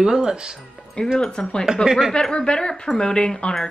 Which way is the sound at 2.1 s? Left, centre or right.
Centre.